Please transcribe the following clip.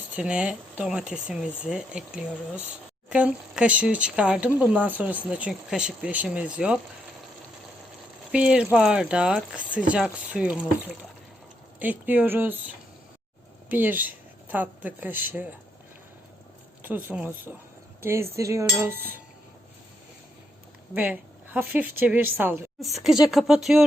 Üstüne domatesimizi ekliyoruz. Bakın, kaşığı çıkardım. Bundan sonrasında çünkü kaşıkla işimiz yok. Bir bardak sıcak suyumuzu da ekliyoruz. Bir tatlı kaşığı tuzumuzu gezdiriyoruz ve hafifçe bir sallıyoruz. Sıkıca kapatıyoruz.